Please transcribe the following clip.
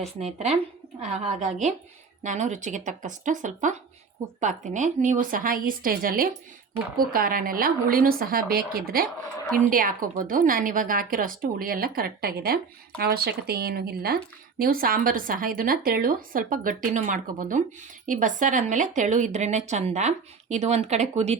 ಸ್ನೇಹಿತರೆ. ಹಾಗಾಗಿ ನಾನು ರುಚಿಗೆ ತಕ್ಕಷ್ಟು ಸ್ವಲ್ಪ ಉಪ್ಪು ಹಾಕ್ತೀನಿ. ನೀವು ಸಹ ಈ ಸ್ಟೇಜಲ್ಲಿ ಉಪ್ಪು ಖಾರನೆಲ್ಲ, ಹುಳಿನೂ ಸಹ ಬೇಕಿದ್ದರೆ ಹಿಂಡಿ ಹಾಕೋಬೋದು. ನಾನಿವಾಗ ಹಾಕಿರೋಷ್ಟು ಹುಳಿಯೆಲ್ಲ ಕರೆಕ್ಟಾಗಿದೆ, ಅವಶ್ಯಕತೆ ಏನೂ ಇಲ್ಲ. ನೀವು ಸಾಂಬಾರು ಸಹ ಇದನ್ನು ತೆಳು ಸ್ವಲ್ಪ ಗಟ್ಟಿನೂ ಮಾಡ್ಕೋಬೋದು. ಈ ಬಸ್ಸಾರು ಅಂದಮೇಲೆ ತೆಳು ಇದ್ರೇ ಚಂದ. ಇದು ಒಂದು ಕಡೆ ಕುದಿ.